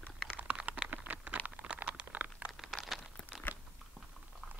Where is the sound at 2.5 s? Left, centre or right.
Centre.